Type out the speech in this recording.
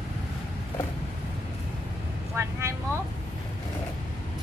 Hoành 21.